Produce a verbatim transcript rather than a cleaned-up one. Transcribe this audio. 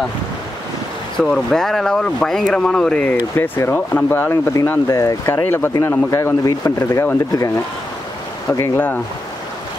So ஒரு வேறு level பயங்கரமான ஒரு பிளேஸ் வரும். நம்ம ஆளுங்க பார்த்திங்கன்னா அந்த கரையில் பார்த்திங்கன்னா நமக்காக வந்து வெயிட் பண்ணுறதுக்காக வந்துட்டுருக்காங்க. ஓகேங்களா?